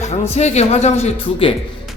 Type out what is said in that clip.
방 3개, 화장실 2개.